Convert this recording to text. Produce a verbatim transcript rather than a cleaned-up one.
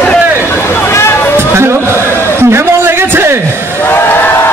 Hello, কেমন লেগেছে?